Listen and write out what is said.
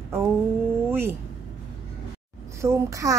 โอ้ย ซูมค่ะ